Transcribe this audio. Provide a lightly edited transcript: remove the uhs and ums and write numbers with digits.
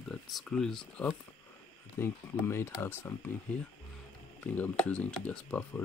That screw is off. I think we might have something here. I think I'm choosing to just perforate.